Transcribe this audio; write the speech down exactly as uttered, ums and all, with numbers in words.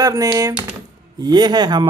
Name. ये है हमारा।